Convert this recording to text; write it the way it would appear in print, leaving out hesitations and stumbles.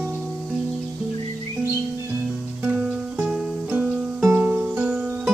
(no speech)